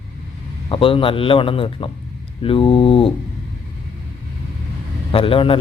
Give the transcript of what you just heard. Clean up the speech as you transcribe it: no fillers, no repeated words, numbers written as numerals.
അപ്പോൾ അത് നല്ലവണ്ണം നീട്ടണം. ലൂ. നല്ലവണ്ണം.